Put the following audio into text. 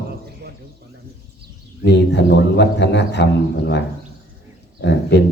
มีถนนวัฒนธรรมเพิ่นว่า เป็น